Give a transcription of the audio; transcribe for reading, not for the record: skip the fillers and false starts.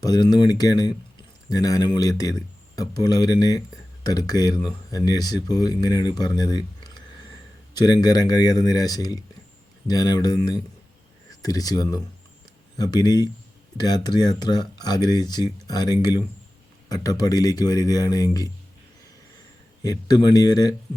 11 മണിക്കാണ് ഞാൻ ആനമൂളി എത്തിയത്. അപ്പോൾ അവരെന്നെ തടുക്കുകയായിരുന്നു. അന്വേഷിച്ചപ്പോൾ ഇങ്ങനെയാണ് പറഞ്ഞത്. ചുരം കയറാൻ കഴിയാത്ത നിരാശയിൽ ഞാൻ അവിടെ നിന്ന് തിരിച്ചു വന്നു. അപ്പം ഇനി രാത്രി യാത്ര ആഗ്രഹിച്ച് ആരെങ്കിലും അട്ടപ്പാടിയിലേക്ക് വരികയാണ് എങ്കിൽ 8 മണി വരെ.